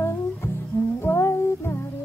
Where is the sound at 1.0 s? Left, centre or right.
Left.